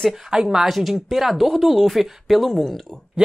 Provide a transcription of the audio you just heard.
A imagem de imperador do Luffy pelo mundo. E